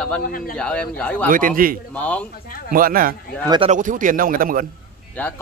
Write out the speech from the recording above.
Bên vợ em gửi qua. Gửi tiền gì? Mượn. Mượn à? Dạ. Người ta đâu có thiếu tiền đâu, người ta mượn. Dạ.